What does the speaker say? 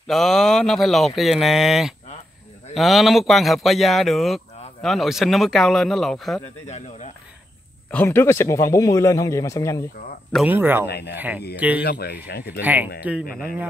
Đó, nó phải lột cái vậy nè. Đó, nó mới quang hợp qua da được. Đó, nội sinh nó mới cao lên, nó lột hết. Hôm trước có xịt 1/40 lên không vậy mà sao nhanh vậy? Đúng rồi, hàng chi mà nó nhanh.